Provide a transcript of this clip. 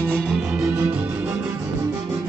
(no speech)